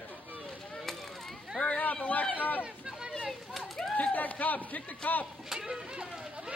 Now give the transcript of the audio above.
Hurry up, Alexa! Kick that cup! Kick the cup!